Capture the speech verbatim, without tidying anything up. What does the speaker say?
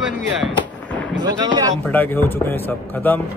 बन गया है। बम फटाके हो चुके हैं सब खत्म।